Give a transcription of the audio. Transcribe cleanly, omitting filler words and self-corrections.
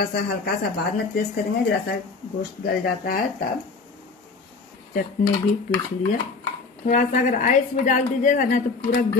सा हल्का सा बाद में तेज करेंगे, जरा सा गोश्त गल जाता है तब। चटनी भी पीस लिया। थोड़ा सा अगर आइस भी डाल दीजिएगा ना तो पूरा।